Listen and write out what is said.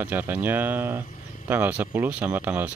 Acaranya tanggal 10 sama tanggal